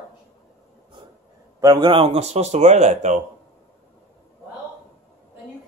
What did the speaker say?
But I'm supposed to wear that though. Well, then you